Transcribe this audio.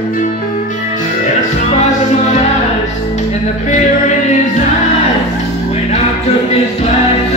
And I saw my eyes and the fear in his eyes when I took his life.